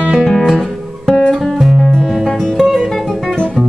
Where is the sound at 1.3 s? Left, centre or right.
Centre.